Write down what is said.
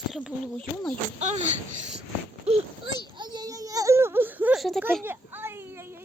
Треба було, ё-моё. Що таке?